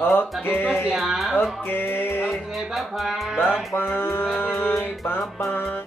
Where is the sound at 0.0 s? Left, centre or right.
Left.